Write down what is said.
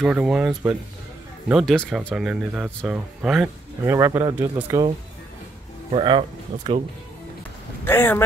Jordan 1s, but no discounts on any of that. So, all right, I'm gonna wrap it up, dude. Let's go. We're out. Let's go. Damn, man.